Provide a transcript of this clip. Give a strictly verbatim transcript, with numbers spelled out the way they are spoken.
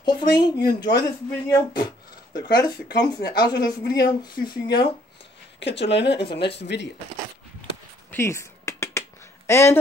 Hopefully you enjoy this video. The credits that comes in the outro of this video. C C O. Catch you later in the next video. Peace. And.